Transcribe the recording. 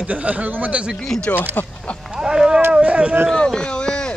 ¿Cómo está ese quincho? Dale, Leo, bien, Leo. Leo, bien.